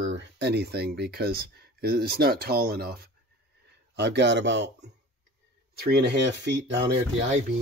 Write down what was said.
Or anything, because it's not tall enough. I've got about 3.5 feet down there at the I-beam.